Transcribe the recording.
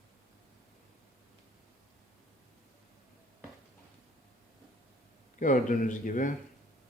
Gördüğünüz gibi.